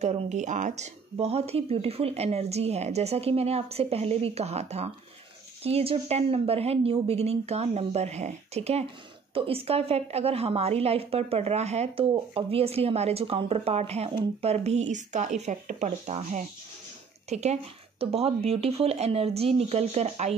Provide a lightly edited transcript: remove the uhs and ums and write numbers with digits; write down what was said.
करूँगी आज। बहुत ही ब्यूटीफुल एनर्जी है। जैसा कि मैंने आपसे पहले भी कहा था कि ये जो 10 नंबर है न्यू बिगिनिंग का नंबर है, ठीक है। तो इसका इफ़ेक्ट अगर हमारी लाइफ पर पड़ रहा है तो ऑब्वियसली हमारे जो काउंटर पार्ट हैं उन पर भी इसका इफ़ेक्ट पड़ता है, ठीक है। तो बहुत ब्यूटीफुल एनर्जी निकल कर आई।